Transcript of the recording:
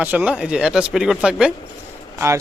মাশাআল্লাহ, এই যে অ্যাটাচ পেটিকোট থাকবে। আর